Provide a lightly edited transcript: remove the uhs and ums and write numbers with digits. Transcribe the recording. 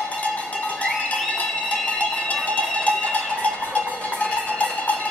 (no speech)